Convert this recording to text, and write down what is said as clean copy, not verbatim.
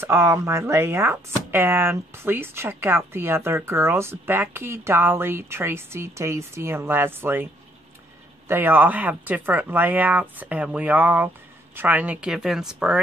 All my layouts, and please check out the other girls, Becky, Dolly, Tracy, Daisy, and Lezlee. They all have different layouts, and we all trying to give inspiration.